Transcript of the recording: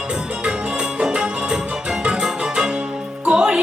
ಕೋಳಿ.